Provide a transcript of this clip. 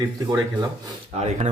তৃপ্তি করে খেলাম। আর এখানে।